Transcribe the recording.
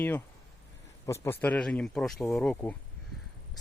По спостереженням прошлого року.